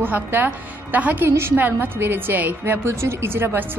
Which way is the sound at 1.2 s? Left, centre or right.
Right.